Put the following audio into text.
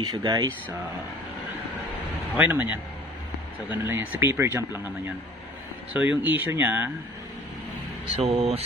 Issue guys, okay naman yan. So ganun lang yan, sa paper jump lang naman yan. So yung issue niya, so